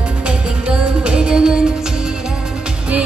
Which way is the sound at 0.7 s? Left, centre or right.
Right.